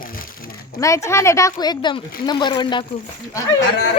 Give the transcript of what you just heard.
नाही, छान आहे डाकू, एकदम नंबर 1 डाकू.